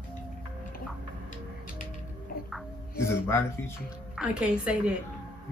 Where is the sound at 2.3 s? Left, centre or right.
Left.